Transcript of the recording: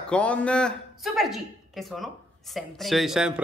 Con Super G, che sono sempre io. Sei sempre.